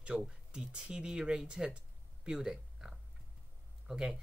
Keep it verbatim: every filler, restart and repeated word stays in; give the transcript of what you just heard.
做 deteriorated building 啊。OK。